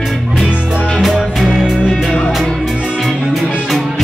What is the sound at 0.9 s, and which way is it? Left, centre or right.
Music, centre.